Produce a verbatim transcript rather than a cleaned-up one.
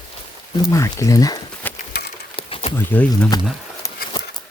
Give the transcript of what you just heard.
ลูกหมากินเลยนะ เออเยอะอยู่นะผมว่า